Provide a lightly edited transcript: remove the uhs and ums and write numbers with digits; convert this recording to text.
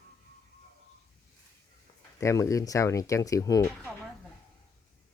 แต่มื้ออื่นเช้านี่จั่งสิฮู้ เข้ามา